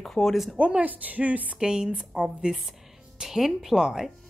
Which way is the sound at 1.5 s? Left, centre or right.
Right.